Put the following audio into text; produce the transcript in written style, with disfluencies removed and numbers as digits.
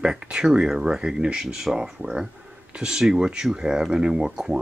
Bacteria recognition software to see what you have and in what quantity.